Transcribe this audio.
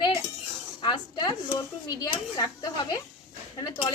আঁচটা low to medium রাখতে হবে, মানে তলে।